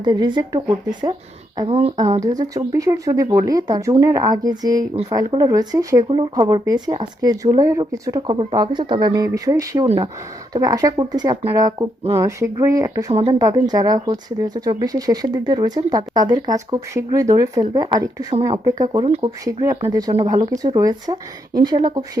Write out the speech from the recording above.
রিজেক্টও করতেছে। এবং 2024-এর যদি বলি, তার জুনের আগে যে ফাইলগুলো রয়েছে সেগুলোর খবর পেয়েছি। আজকে জুলাইয়েরও কিছুটা খবর পাওয়া গেছে, তবে আমি এই বিষয়ে শিওর না। তবে আশা করতেছি আপনারা খুব শীঘ্রই একটা সমাধান পাবেন। যারা হচ্ছে 2024-এর শেষের দিক দিয়ে রয়েছেন তাদের কাজ খুব শীঘ্রই ধরে ফেলবে। আর একটু সময় অপেক্ষা করুন, খুব শীঘ্রই আপনাদের জন্য ভালো কিছু রয়েছে ইনশাল্লাহ। খুব।